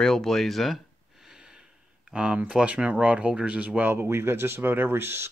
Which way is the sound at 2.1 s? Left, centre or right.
Centre.